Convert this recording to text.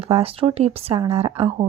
वास्तू टिप्स सांगणार आहोत.